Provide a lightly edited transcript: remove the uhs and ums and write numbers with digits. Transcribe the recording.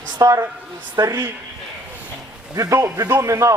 Старі, відомі нам.